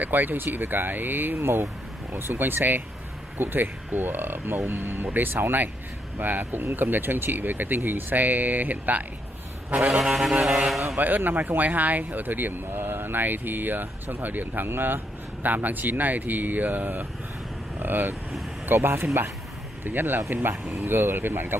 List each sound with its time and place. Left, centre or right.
0.0 s speech: right
9.7 s vehicle: right
10.0 s vehicle: centre
11.0 s speech: right
18.7 s speech: right